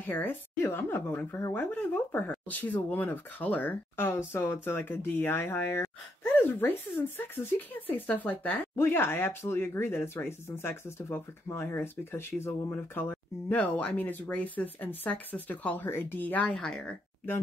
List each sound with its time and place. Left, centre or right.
0.0 s speech: left
1.5 s speech: left
13.6 s speech: centre
16.5 s speech: centre